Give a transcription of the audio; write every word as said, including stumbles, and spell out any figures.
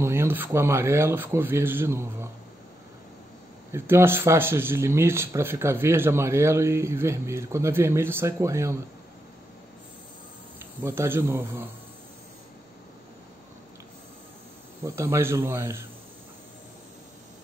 Diminuindo, ficou amarelo, ficou verde de novo. Ó. Ele tem umas faixas de limite para ficar verde, amarelo e, e vermelho. Quando é vermelho, sai correndo. Vou botar de novo. Ó. Vou botar mais de longe.